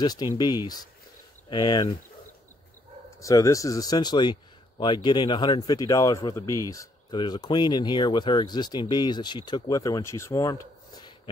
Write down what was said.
Existing bees. And so this is essentially like getting $150 worth of bees, because there's a queen in here with her existing bees that she took with her when she swarmed.